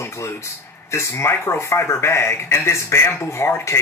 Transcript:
Includes this microfiber bag and this bamboo hard case.